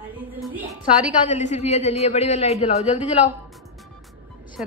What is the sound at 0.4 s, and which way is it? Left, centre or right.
Music, centre.